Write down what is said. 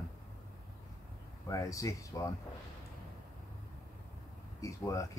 Whereas this one is working.